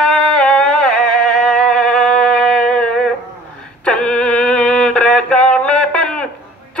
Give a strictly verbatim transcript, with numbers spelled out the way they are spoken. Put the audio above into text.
ചന്ദ്രകളഭം.